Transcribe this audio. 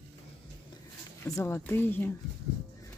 Золотые.